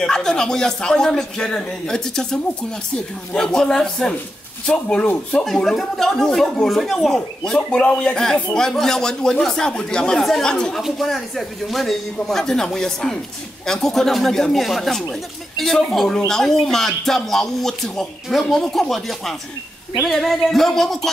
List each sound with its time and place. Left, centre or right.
0.0 s a man's voice: centre
5.4 s a man's voice: centre